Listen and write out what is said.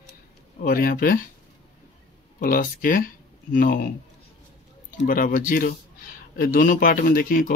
और यहाँ पे प्लस के 9 बराबर 0। ये दोनों पार्ट में देखेंगे।